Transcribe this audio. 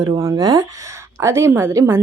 வருவாங்க. அதே மாதிரி.